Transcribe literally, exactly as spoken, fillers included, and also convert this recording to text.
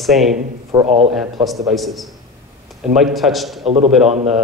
Same for all ANT Plus devices. And Mike touched a little bit on the